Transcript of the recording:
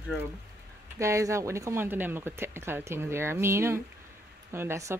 Job. Guys, when it come on to them look at technical things there, I mean, you know, that's a